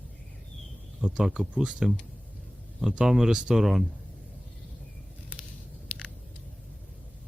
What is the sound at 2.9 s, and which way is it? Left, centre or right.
Speech, centre.